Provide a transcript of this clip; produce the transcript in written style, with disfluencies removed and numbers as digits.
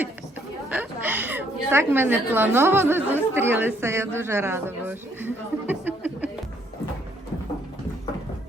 Так ми не плановано зустрілися, я дуже рада, боже.